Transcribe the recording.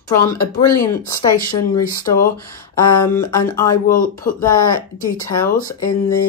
From a brilliant stationery store, and I will put their details in the